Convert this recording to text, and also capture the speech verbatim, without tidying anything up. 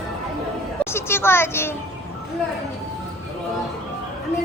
시 찍어야지.